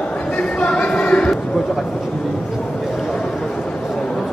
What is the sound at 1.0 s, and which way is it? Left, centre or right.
Run, left.